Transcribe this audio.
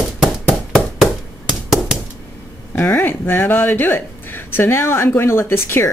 All right, that ought to do it. So now I'm going to let this cure.